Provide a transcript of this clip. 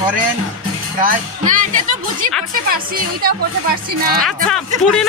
Orange, Sprite. না, এটা তো বুঝি, পড়তে পারছি, ওইটাও পড়তে পারছি না। আচ্ছা, পুরি।